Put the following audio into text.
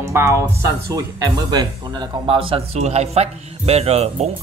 Bao Sansui em mới về, con này là con bao Sansui Hifex BR40.